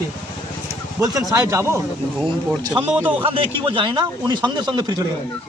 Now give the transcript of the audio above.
বলছেন সাহেব যাবো, সম্ভবত ওখান থেকে কি বল জানি না, উনি সঙ্গে সঙ্গে ফিরে চলে গেলেন।